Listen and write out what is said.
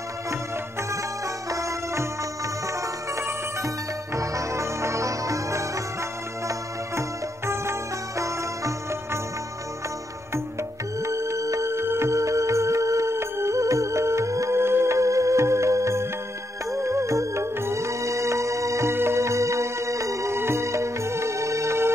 (no speech)